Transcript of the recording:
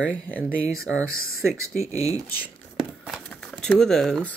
And these are 60 each. Two of those.